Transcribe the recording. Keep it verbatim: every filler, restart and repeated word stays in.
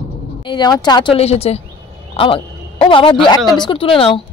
এই যে আমার চা চলে এসেছে। আমার ও বাবা, দু একটা বিস্কুট তুলে নাও।